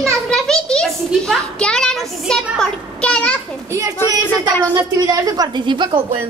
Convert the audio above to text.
Más grafitis. Participa. Que ahora no sé por qué lo hacen. Y este es el tablón de actividades de Participa, como pueden.